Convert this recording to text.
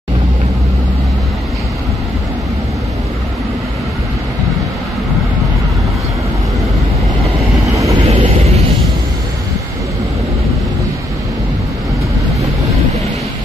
(no speech)